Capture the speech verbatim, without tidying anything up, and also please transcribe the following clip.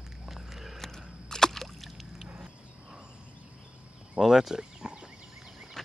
Well, that's it.